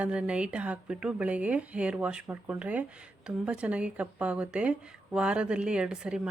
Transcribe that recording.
ಅಂದರೆ ನೈಟ್ ಹಾಕಿಬಿಟ್ಟು ಬೆಳಗ್ಗೆ ಹೇರ್ ವಾಶ್ ಮಾಡಿಕೊಂಡ್ರೆ ತುಂಬ ಚೆನ್ನಾಗಿ ಕಪ್ಪಾಗುತ್ತೆ. ವಾರದಲ್ಲಿ 2 ಸರಿ.